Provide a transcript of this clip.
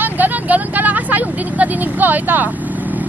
Ganon, ganon kalakas ha, yung dinig na dinig ko. Ito.